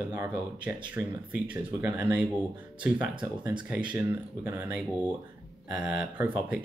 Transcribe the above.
Laravel Jetstream features. We're going to enable two-factor authentication. We're going to enable profile picture.